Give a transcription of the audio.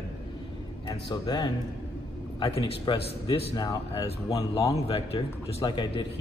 And so then I can express this now as one long vector, just like I did